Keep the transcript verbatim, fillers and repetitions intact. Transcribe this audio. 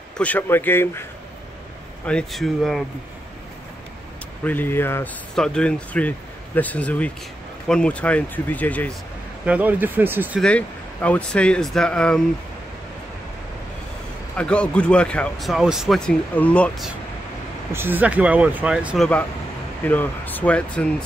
Push up my game. I need to um, really uh, start doing three lessons a week, one Muay Thai and two B J Js. Now the only difference is today, I would say, is that um, I got a good workout. So I was sweating a lot, which is exactly what I want, right? It's all about, you know, sweat and